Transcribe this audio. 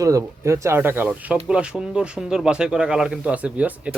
চলে যাবো, এ হচ্ছে আরেকটা কালার। সবগুলা সুন্দর সুন্দর বাছাই করা কালার কিন্তু আছে ভিউয়ার্স। এটা।